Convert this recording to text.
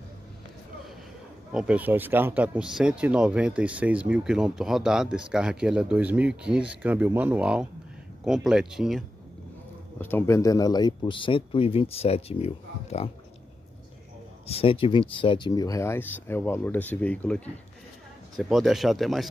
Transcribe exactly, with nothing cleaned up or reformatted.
Bom, pessoal, esse carro tá com cento e noventa e seis mil quilômetros rodados. Esse carro aqui ele é dois mil e quinze, câmbio manual, completinha. Nós estamos vendendo ela aí por cento e vinte e sete mil, tá? cento e vinte e sete mil reais é o valor desse veículo aqui. Você pode achar até mais